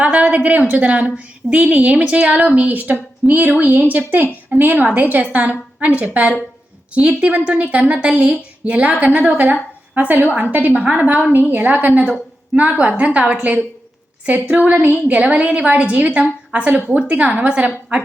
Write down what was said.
పాదాల దగ్గరే ఉంచుతున్నాను. దీన్ని ఏమి చేయాలో మీ ఇష్టం. మీరు ఏం చెప్తే నేను అదే చేస్తాను అని చెప్పారు. కీర్తివంతుణ్ణి కన్న తల్లి ఎలా కన్నదో కదా, అసలు అంతటి మహానుభావుణ్ణి ఎలా కన్నదో నాకు అర్థం కావట్లేదు. శత్రువులని గెలవలేని వాడి జీవితం అసలు పూర్తిగా అనవసరం.